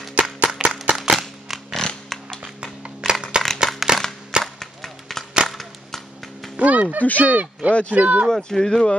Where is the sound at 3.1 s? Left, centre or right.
Right.